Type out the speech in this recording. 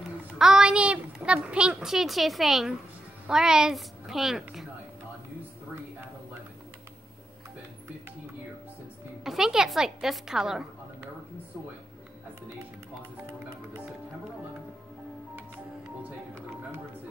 Oh, I need the pink tutu thing. Where is pink? Tonight on News 3 at 11. It's been 15 years since the I think it's like this color. On American soil, as the nation pauses to remember the September 11th. We'll take you to the remembrances.